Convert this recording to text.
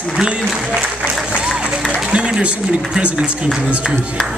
Brilliant. No wonder so many presidents come to this church.